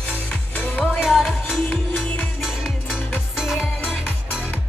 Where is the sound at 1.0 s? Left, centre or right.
Centre.